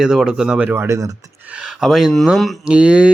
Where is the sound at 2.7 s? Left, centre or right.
Centre.